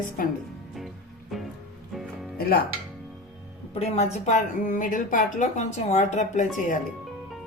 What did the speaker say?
వేసుకోండి ఇలా. ఇప్పుడు ఈ మధ్య పార్ట్, మిడిల్ పార్ట్లో కొంచెం వాటర్ అప్లై చేయాలి.